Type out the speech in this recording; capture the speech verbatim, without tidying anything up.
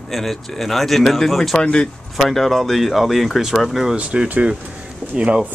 And it and I did not And then didn't we vote. find it find out all the all the increased revenue is due to, you know,